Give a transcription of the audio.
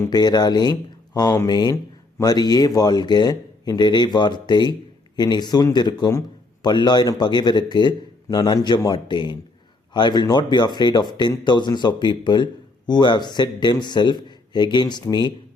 பெயராலே ஆமேன். மரியே வாழ்க. என்ற இறை வார்த்தை. என்னை சூழ்ந்திருக்கும் பல்லாயிரம் பகைவருக்கு நான் அஞ்ச மாட்டேன். I will not be afraid of 10,000s of people who have set themselves against me.